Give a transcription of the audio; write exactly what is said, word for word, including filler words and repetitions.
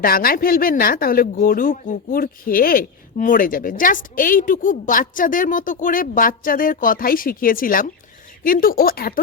ডাঙায় ফেলবেন না, তাহলে গরু কুকুর খেয়ে মরে যাবে। জাস্ট এইটুকু বাচ্চাদের মতো করে বাচ্চাদের কথাই শিখিয়েছিলাম, কিন্তু ও এত।